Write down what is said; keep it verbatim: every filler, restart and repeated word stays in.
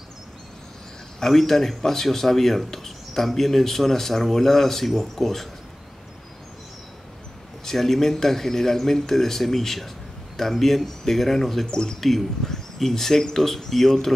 Habitan espacios abiertos, también en zonas arboladas y boscosas. Se alimentan generalmente de semillas, también de granos de cultivo, insectos y otros.